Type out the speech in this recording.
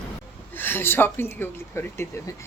ಶಾಪಿಂಗಿಗೆ ಹೋಗ್ಲಿಕ್ಕೆ ಹೊರಟಿದ್ದೇವೆ.